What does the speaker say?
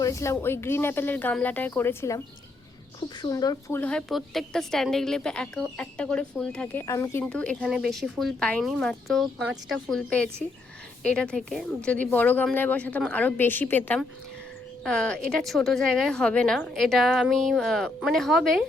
করেছিলাম ওই গ্রিন অ্যাপেলের গামলাটায় করেছিলাম। খুব সুন্দর ফুল হয়, প্রত্যেকটা স্ট্যান্ডিং লিপে একটা করে ফুল থাকে। আমি কিন্তু এখানে বেশি ফুল পাইনি, মাত্র 5টা ফুল পেয়েছি এটা থেকে। যদি বড় গামলায় বসাতাম আরও বেশি পেতাম। এটা ছোট জায়গায় হবে না, এটা আমি মানে হবে।